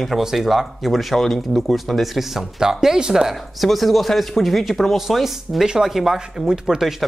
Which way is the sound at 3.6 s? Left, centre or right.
Centre.